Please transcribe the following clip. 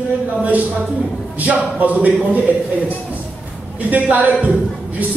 De la magistrature, Jean Mazobé Condé est très explicite. Il déclarait que, je cite,